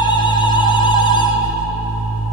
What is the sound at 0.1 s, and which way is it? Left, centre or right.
Music, centre.